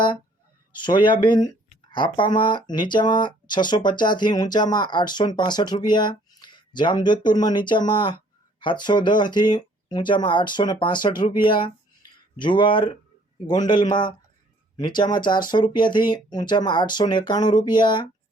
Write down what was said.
Soybean હાપામાં નીચામાં 650થી ઊંચામાં 865 રૂપિયા. જામજોધપુરમાં નીચામાં 710થી ઊંચામાં 865 રૂપિયા. જુવાર ગોંડલમાં નીચામાં 400 રૂપિયાથી ઊંચામાં 891 રૂપિયા.